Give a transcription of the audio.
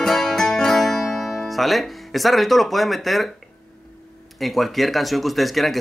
¿Sale? Este arreglito lo pueden meter en cualquier canción que ustedes quieran que